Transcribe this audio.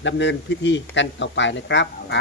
ดำเนินพิธีกันต่อไปเลยครับ